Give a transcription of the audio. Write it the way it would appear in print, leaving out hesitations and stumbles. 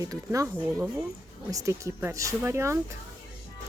Йдуть на голову. Ось такий перший варіант.